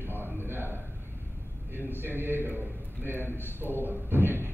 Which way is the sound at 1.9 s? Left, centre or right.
Right.